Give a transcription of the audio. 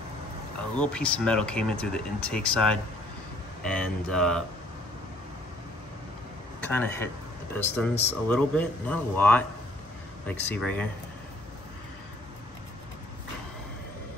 A little piece of metal came in through the intake side and kind of hit the pistons a little bit, not a lot. Like, see right here.